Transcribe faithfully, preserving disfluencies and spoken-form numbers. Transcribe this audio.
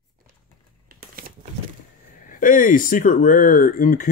Hey, Secret Rare.